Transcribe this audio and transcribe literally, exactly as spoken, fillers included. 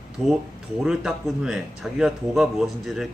도, 도를 닦은 후에 자기가 도가 무엇인지를.